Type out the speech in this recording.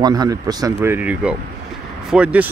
100% ready to go. For additional